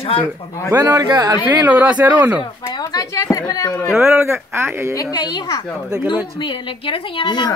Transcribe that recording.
Bueno, Olga, al fin logró hacer uno. Quiero ver, Olga. Ay, ay, ay. Es que, hija, no, mire, le quiero enseñar a la